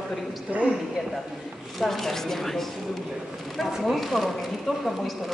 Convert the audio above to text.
Которые устроили это, Саша Артеменко. С моей стороны, не только моей стороны.